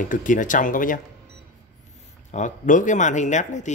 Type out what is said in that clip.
Cực kỳ là trong các bác nhé. Đó, đối với cái màn hình LED này thì.